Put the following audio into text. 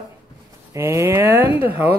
And hold